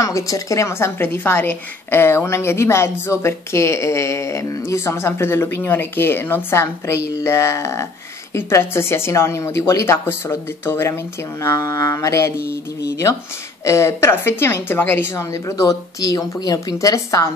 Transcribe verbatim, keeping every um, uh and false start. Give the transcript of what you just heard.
Che cercheremo sempre di fare eh, una via di mezzo, perché eh, io sono sempre dell'opinione che non sempre il, il prezzo sia sinonimo di qualità, questo l'ho detto veramente in una marea di, di video, eh, però effettivamente magari ci sono dei prodotti un pochino più interessanti.